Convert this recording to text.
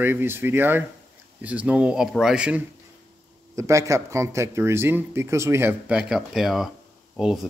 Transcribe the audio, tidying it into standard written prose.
Previous video, this is normal operation. The backup contactor is in because we have backup power all of the